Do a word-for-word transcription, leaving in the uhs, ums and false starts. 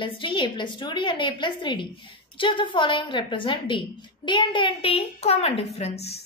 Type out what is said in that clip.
Plus D, A plus two D and A plus three D. Which of the following represent D? D అంటే ఏంటి? Common difference.